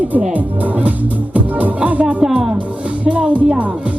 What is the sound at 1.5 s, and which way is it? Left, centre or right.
Music, right.